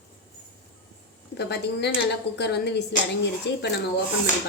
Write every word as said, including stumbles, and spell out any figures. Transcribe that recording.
இப்போ பார்த்திங்கன்னா நல்லா குக்கர் வந்து விசில் அடங்கிருச்சு. இப்போ நம்ம ஓப்பன் பண்ணி.